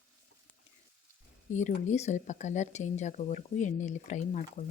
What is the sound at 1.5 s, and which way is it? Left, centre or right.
Speech, left.